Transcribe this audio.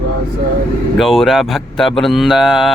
గౌరభక్త బృంద.